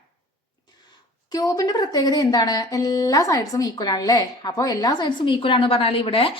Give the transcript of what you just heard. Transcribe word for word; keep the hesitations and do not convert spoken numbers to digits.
ക്യൂബിന്റെ പ്രത്യേകത എന്താണ്? എല്ലാ സൈഡ്സും ഈക്വൽ ആണല്ലേ? അപ്പോൾ എല്ലാ സൈഡ്സും ഈക്വൽ ആണെന്ന് പറഞ്ഞാൽ ഇവിടെ.